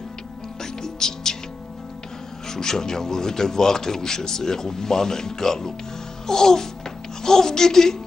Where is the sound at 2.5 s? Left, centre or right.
Centre.